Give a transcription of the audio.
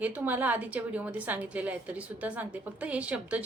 हे तुम्हाला आधीच्या व्हिडिओमध्ये सांगितलेलं आहे, तरी सुद्धा सांगते. फक्त हे शब्द.